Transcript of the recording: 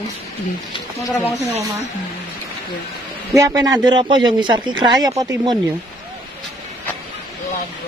Nggih. Motor wong sing omah. Kuwi ape nandur apa ya ngisor ki, krai apa timun ya?